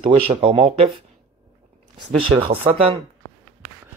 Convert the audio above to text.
Situation أو موقف، especially خاصة.